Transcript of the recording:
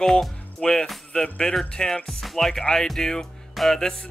With the bitter temps like I do. This